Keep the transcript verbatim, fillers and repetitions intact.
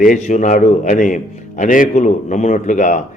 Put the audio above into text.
లేచి ఉన్నాడు అని అనేకులు నమ్మునట్లుగా.